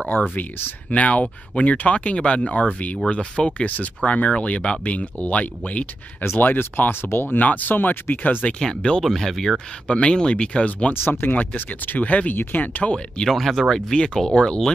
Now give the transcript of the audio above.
RVs. Now, when you're talking about an RV where the focus is primarily about being lightweight, as light as possible, not so much because they can't build them heavier, but mainly because once something like this gets too heavy, you can't tow it. You don't have the right vehicle, or it